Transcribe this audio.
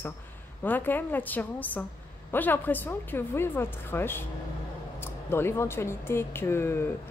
On a quand même l'attirance. Moi, j'ai l'impression que vous et votre crush, dans l'éventualité que